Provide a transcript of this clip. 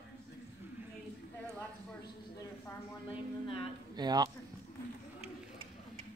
I mean, there are lots of horses that are far more lame than that. Yeah.